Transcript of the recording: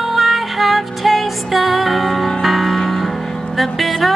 I have tasted the bitter.